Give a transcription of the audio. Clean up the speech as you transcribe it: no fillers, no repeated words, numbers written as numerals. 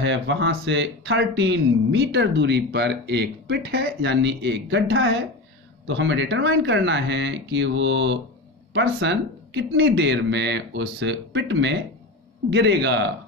है वहां से 13 मीटर दूरी पर एक पिट है, यानी एक गड्ढा है। तो हमें डिटरमाइन करना है कि वो पर्सन कितनी देर में उस पिट में गिरेगा।